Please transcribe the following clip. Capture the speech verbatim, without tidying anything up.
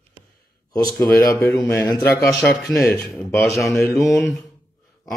Խոսքը վերաբերում է ընտրակաշառքներ բաժանելուն։